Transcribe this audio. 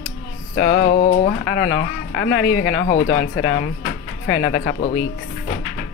So I don't know. I'm not even gonna hold on to them for another couple of weeks.